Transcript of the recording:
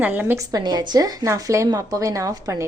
நல்லா மிக்ஸ் பண்ணியாச்சு. நான் ஃப்ளேம் அப்போவே நான் ஆஃப் பண்ணிட்டேன்.